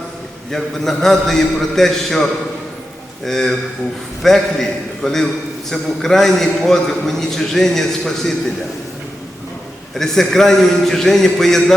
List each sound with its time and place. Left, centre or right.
0.5 s a man's voice: centre
3.2 s a man's voice: centre
9.9 s a man's voice: centre